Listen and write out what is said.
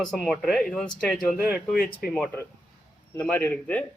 Motor. இது வந்து stage வந்து 2 HP motor இந்த மாதிரி இருக்குது.